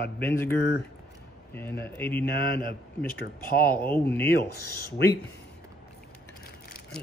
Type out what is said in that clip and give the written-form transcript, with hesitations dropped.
Benziger and 89 of Mr. Paul O'Neill. Sweet.